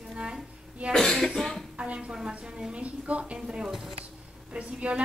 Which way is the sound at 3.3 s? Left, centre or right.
Centre.